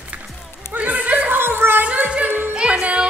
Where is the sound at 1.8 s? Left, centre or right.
Right.